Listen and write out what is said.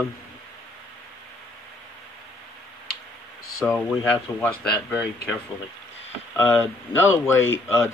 So we have to watch that very carefully. Another way